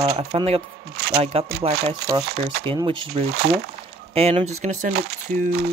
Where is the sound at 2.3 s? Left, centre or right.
Right.